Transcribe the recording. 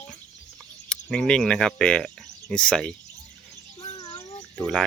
นิ่งๆนะครับ แต่นิสัย ดุร้าย